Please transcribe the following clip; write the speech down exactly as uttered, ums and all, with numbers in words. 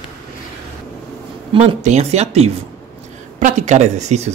Mantenha-se ativo. Praticar exercícios.